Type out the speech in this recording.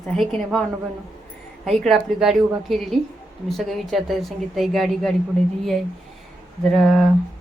आहे की नाही भावना बहिण? हा इकडं आपली गाडी उभा केलेली. तुम्ही सगळे विचारताय, संगीताई गाडी गाडी कुठे? ही आहे जरा.